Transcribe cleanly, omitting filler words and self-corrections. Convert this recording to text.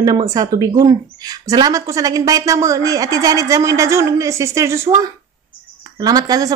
Na mo sa tubigon. Salamat ko sa nag-invite na mo ni Ate Janet Jamo Indazon ug ni Sister Joshua. Salamat kayo sa.